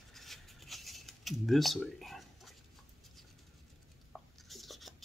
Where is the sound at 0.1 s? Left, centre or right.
Centre.